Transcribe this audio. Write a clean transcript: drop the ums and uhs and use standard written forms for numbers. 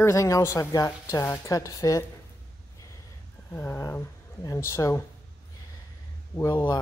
Everything else I've got cut to fit, and so we'll